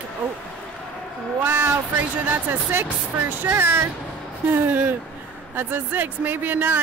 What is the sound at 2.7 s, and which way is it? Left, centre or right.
Speech, right.